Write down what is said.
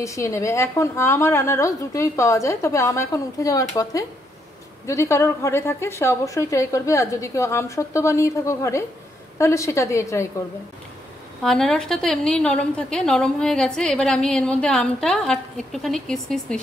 মিশিয়ে নেবে। এখন আম আর আনারস দুটোই পাওয়া যায়, তবে আম এখন উঠে যাওয়ার পথে। যদি কারোর ঘরে থাকে সে অবশ্যই ট্রাই করবে, আর যদি কেউ আমসত্ত্ব বানিয়ে থাকো ঘরে তাহলে সেটা দিয়ে ট্রাই করবে। আনারসটা তো এমনিই নরম থাকে, নরম হয়ে গেছে। এবার আমি এর মধ্যে আমটা আর একটুখানি কিশমিশ মিশিয়ে।